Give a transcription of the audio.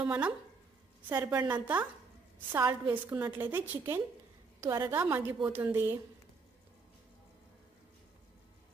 మనం సరిపడినంత సాల్ట్ వేసుకున్నట్లయితే చికెన్ త్వరగా మగ్గిపోతుంది.